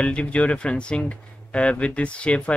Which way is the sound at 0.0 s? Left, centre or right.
Centre.